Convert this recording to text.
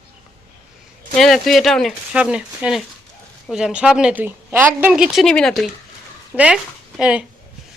এনে তুই এটাও নে, সব নে, এনে উজান সব নে, তুই একদম কিচ্ছু নিবি না তুই, দেখ এনে।